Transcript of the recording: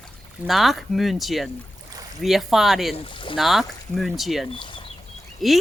Nach München. Wir fahren nach München.